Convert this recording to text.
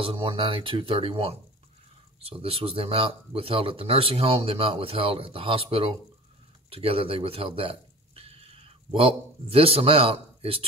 192.31. So this was the amount withheld at the nursing home, the amount withheld at the hospital. Together they withheld that. Well, this amount is